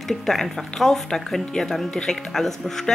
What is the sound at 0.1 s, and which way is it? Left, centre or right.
Speech, centre.